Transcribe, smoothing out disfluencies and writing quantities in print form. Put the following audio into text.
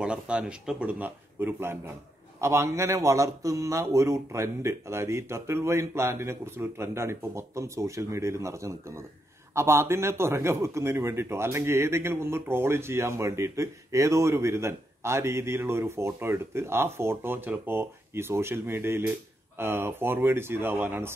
വളർത്താൻ ഇഷ്ടപ്പെടുന്ന ഒരു പ്ലാന്റാണ്. അപ്പൊ അങ്ങനെ വളർത്തുന്ന ഒരു ട്രെൻഡ്, അതായത് ഈ ടർട്ടിൽ വൈൻ പ്ലാന്റിനെ കുറിച്ചുള്ള ട്രെൻഡാണ് ഇപ്പോൾ മൊത്തം സോഷ്യൽ മീഡിയയിൽ നിറഞ്ഞു നിൽക്കുന്നത്. അപ്പൊ അതിനെ തുരങ്കം വെക്കുന്നതിന് വേണ്ടിയിട്ടോ അല്ലെങ്കിൽ ഏതെങ്കിലും ഒന്ന് ട്രോൾ ചെയ്യാൻ വേണ്ടിയിട്ട് ഏതോ ഒരു ബിരുദൻ ആ രീതിയിലുള്ള ഒരു ഫോട്ടോ എടുത്ത് ആ ഫോട്ടോ ചിലപ്പോൾ ഈ സോഷ്യൽ മീഡിയയിൽ ഫോർവേഡ് ചെയ്താവാനാണ്.